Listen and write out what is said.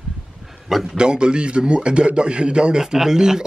But don't believe the you don't have to believe.